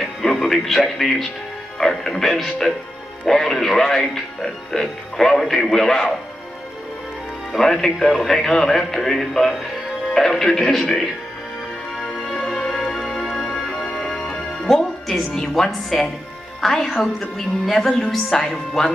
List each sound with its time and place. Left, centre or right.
0.0 s a woman's voice: centre
7.5 s a woman's voice: centre
12.0 s music: left
12.7 s music: centre
14.7 s a woman's voice: centre